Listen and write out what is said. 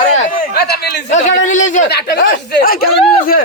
কেন নিলেছে? কেন নিলেছে?